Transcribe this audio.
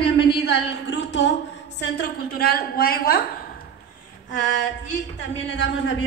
Bienvenida al grupo Centro Cultural Huayhua, y también le damos la bienvenida.